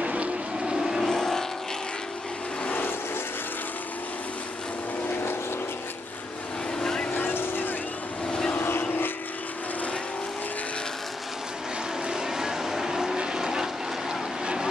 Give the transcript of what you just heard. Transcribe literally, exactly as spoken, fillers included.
Nine laps to go.